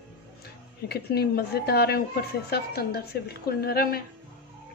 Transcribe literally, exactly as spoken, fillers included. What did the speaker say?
ये कितनी मज़ेदार है, ऊपर से सख्त, अंदर से बिल्कुल नरम है।